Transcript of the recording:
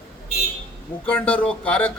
ಮುಖಂಡರು, ಕಾರ್ಯಕರ್ತರು.